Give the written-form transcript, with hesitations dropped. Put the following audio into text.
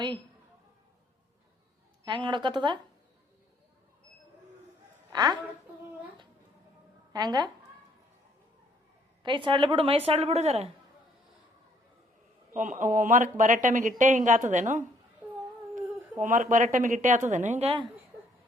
ಹೆಂಗೆ ನೋಡಕತ್ತದ? ಆ ಹೆಂಗ? ಕೈ ಸಡ್ಲು ಬಿಡು, ಮೈ ಸಡ್ಲು ಬಿಡು ಜರ. ಹೋಮ್ವರ್ಕ್ ಬರೋ ಟೈಮಿಗೆ ಇಟ್ಟೆ ಹಿಂಗೆ ಆತದೇನು? ಹೋಮ್ವರ್ಕ್ ಬರೋ ಟೈಮಿಗೆ ಇಟ್ಟೆ ಆತದೇನು ಹಿಂಗೆ?